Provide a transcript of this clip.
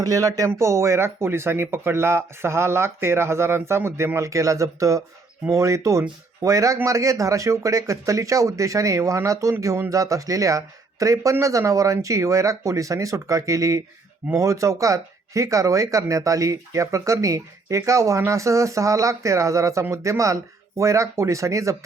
भरलेला टेम्पो वैराग पोलिसांनी पकडला. 6,13,000चा मुद्देमाल केला जप्त. मोहोळीतून वैराग मार्गे धाराशिवकडे कत्तलीच्या उद्देशाने वाहनातून घेऊन जात असलेल्या 53 जनावरांची वैराग पोलिसांनी सुटका केली. मोहोळ चौकात ही कारवाई करण्यात आली. या प्रकरणी एका वाहनासह 6,13,000चा मुद्देमाल वैराग पोलिसांनी जप्त.